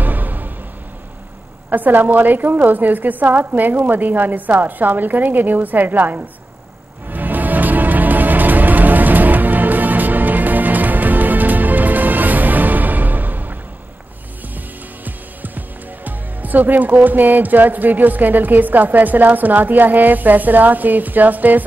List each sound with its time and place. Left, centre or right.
0.0 s music: right
1.7 s a woman's voice: right
7.1 s music: right
15.0 s speech: right